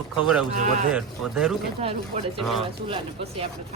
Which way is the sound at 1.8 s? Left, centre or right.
Centre.